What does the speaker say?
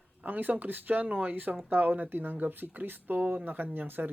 Ang isang Kristiyano ay isang tao na tinanggap si Kristo na kanyang sarili.